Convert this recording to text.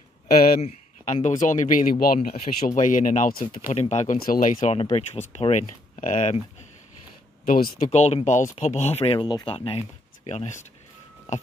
And there was only really one official way in and out of the Pudding Bag until later on a bridge was put in. There was the Golden Balls pub over here. I love that name, to be honest.